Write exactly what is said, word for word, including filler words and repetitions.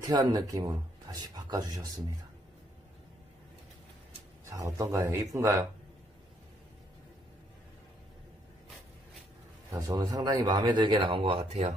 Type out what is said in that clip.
한 느낌으로 다시 바꿔주셨습니다. 자, 어떤가요? 이쁜가요? 자, 저는 상당히 마음에 들게 나온 것 같아요.